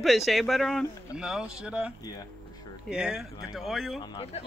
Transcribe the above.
Put shea butter on? No, should I? Yeah, for sure. Yeah. Yeah, get the oil? I'm not.